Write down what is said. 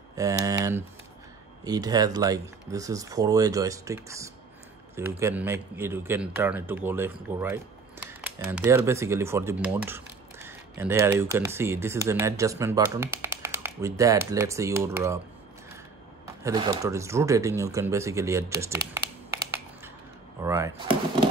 And it has like, this is four-way joysticks, so you can make it, you can turn it to go left, go right, and they are basically for the mode. And here you can see this is an adjustment button. With that, let's say your helicopter is rotating, you can basically adjust it. All right.